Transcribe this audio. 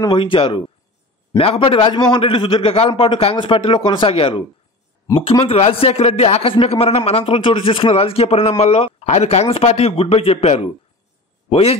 వహించారు. మేకపాటి రాజమోహన్ రెడ్డి సుదీర్ఘకాలం పాటు కాంగ్రెస్ పార్టీలో కొనసాగారు. ముఖ్యమంత్రి రాజశేఖర రెడ్డి ఆకస్మిక మరణం అనంతరం చోటు చేసుకున్న రాజకీయ పరిణామాల్లో ఆయన కాంగ్రెస్ పార్టీకి గుడ్ బై చెప్పారు. వైఎస్.